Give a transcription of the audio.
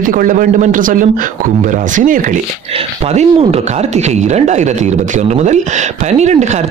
கொள்ள வேண்டும் என்று சொல்லும் கும்பராசி நேர்களே, 13 கார்த்திகை 2021 முதல் 12.